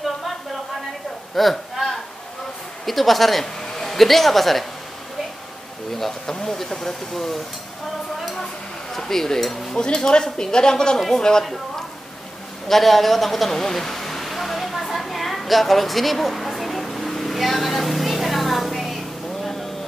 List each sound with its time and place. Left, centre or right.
1.3 s hiccup: centre
2.8 s a woman's voice: centre
6.2 s speech: centre
8.9 s speech: centre
9.8 s speech: left
12.6 s speech: centre
13.5 s a sound: centre